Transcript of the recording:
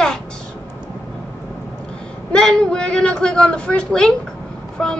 Then we're gonna click on the first link from